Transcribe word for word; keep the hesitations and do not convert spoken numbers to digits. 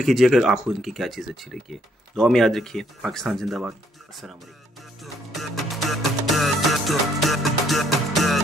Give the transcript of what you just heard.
कीजिएगा आपको इनकी क्या चीज़ अच्छी लगी है। दुआ में याद रखिए। पाकिस्तान जिंदाबाद। अस्सलाम वालेकुम।